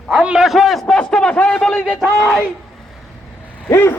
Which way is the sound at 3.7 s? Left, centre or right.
Left.